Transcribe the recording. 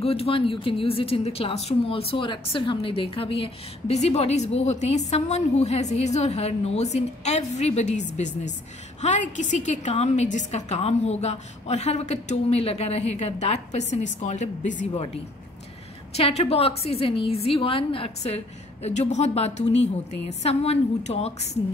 Good one, you can use it in the classroom also. और अक्सर हमने देखा भी है, बिजी बॉडीज वो होते हैं someone who has his or her nose in everybody's business, हर किसी के काम में जिसका काम होगा और हर वक्त टो में लगा रहेगा, that person is called a busybody. Chatterbox is an easy one, अक्सर जो बहुत बातूनी होते हैं, someone who talks.